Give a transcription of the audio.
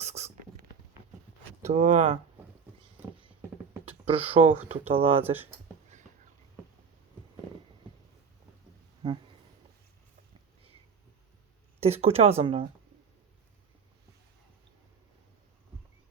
То. Ти прийшов тут лазиш. Ти скучав за мною?